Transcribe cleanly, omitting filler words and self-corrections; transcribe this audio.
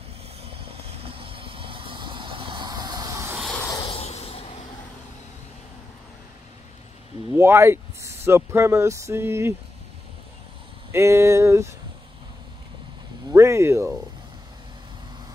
White supremacy is real.